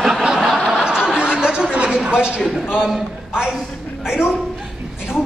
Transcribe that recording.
That's a really good question. I don't.